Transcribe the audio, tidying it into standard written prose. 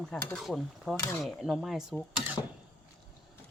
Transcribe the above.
ค่ะทุกคนเพราะให้หน่อไม้สุก